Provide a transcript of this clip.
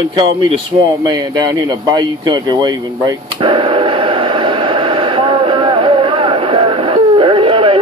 Call me the swamp man down here in the bayou country waving break.